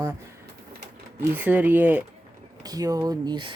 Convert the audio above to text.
이슬이의 귀여운.